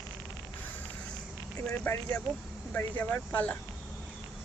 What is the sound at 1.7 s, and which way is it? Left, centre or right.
Speech, centre.